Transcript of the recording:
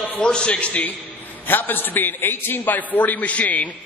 460 happens to be an 18 by 40 machine.